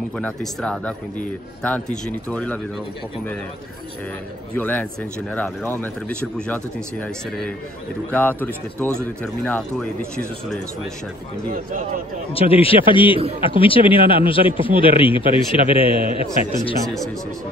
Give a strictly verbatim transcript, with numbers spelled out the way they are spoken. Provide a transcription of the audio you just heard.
Comunque nata in strada, quindi tanti genitori la vedono un po' come eh, violenza in generale, no? Mentre invece il pugilato ti insegna a essere educato, rispettoso, determinato e deciso sulle, sulle scelte. Quindi diciamo di riuscire a fargli a convincere a venire a annusare il profumo del ring per riuscire ad avere effetto, diciamo. sì, Sì, sì, sì, sì.